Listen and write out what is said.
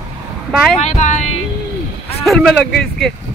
Bye bye bye. Sir में लग गई इसके।